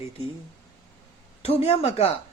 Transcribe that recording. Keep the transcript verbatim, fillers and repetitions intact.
သည်။ထိုမျှမက။